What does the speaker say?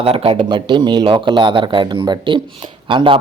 ఆధార్ కార్డుని బట్టి, మీ లోకల్ ఆధార్ కార్డుని బట్టి. అండ్.